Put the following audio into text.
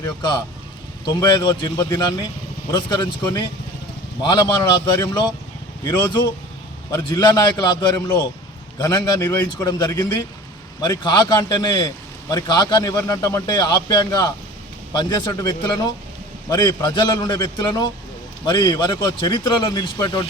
యొక్క 95వ జన్మదినాన్ని పురస్కరించుకొని మాలమహానాడు ఆధ్వర్యంలో ఈరోజు మరి జిల్లా నాయకుల ఆధ్వర్యంలో ఘనంగా నిర్వహించుకోవడం జరిగింది. మరి కాకా అంటేనే మరి కాకాని ఎవరిని అంటామంటే ఆప్యాయంగా పనిచేసేటువంటి వ్యక్తులను, మరి ప్రజలలో ఉండే వ్యక్తులను, మరి వారి యొక్క చరిత్రలో నిలిచిపోయేటువంటి.